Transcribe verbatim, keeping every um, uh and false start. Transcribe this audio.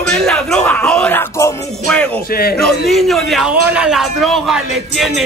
Ven la droga ahora como un juego. Sí. Los niños de ahora la droga le tienen.